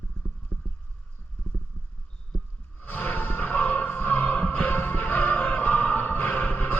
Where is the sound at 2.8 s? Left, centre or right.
Left.